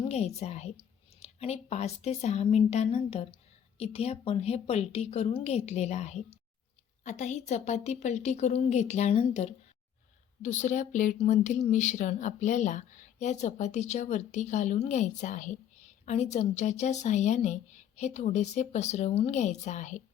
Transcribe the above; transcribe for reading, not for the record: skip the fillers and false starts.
घ्यायचं आहे आणि 5 ते 6 मिनिटांनंतर इथे आपण हे पलटी करून घेतलेलं आहे. आता ही चपाती पलटी करून घेतल्यानंतर दुसऱ्या प्लेटमधील मिश्रण आपल्याला या चपातीच्या वरती घालून घ्यायचं आहे आणि चमच्याच्या साहाय्याने हे थोडेसे पसरवून घ्यायचं आहे.